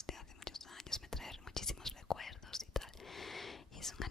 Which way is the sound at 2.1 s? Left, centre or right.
Left.